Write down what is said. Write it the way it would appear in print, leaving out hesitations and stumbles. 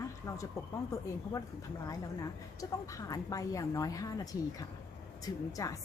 เราจะปกป้องตัวเองเพราะว่าถูกทำร้ายแล้วนะ จะต้องผ่านไปอย่างน้อย 5 นาทีค่ะ ถึงจะ